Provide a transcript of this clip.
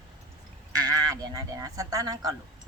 เดี๋ยวนะ เดี๋ยวนะซันต้านั่งก่อนลูก